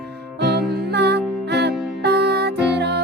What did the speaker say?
엄마 아빠.